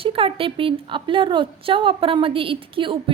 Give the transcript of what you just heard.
काटेपिन आपल्या रोजच्या वापरामध्ये इतकी उपयोगी.